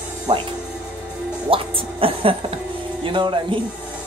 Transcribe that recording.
Like, what? You know what I mean?